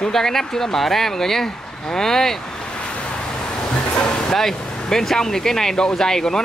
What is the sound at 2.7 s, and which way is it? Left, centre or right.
Vehicle, left.